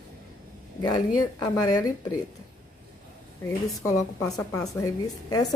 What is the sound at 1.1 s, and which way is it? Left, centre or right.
A woman's voice, centre.